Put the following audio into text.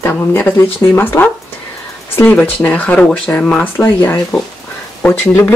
Там у меня различные масла. Сливочное хорошее масло, я его очень люблю.